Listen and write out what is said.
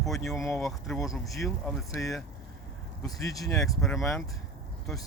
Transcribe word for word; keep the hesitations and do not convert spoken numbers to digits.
Погодних умовах тривожу бджіл, але це є дослідження, експеримент. Хтось